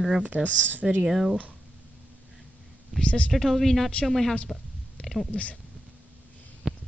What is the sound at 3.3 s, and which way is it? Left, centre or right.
Speech, centre.